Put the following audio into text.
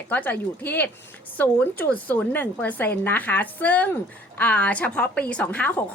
ก็จะอยู่ที่ 0.01%นะคะ ซึ่ง เฉพาะปี